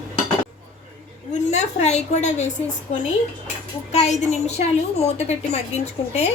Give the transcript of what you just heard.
ఉన్న ఫ్రై కూడా వేసేసుకొని ఒక 5 నిమిషాలు మూత పెట్టి మగ్గించుకుంటే.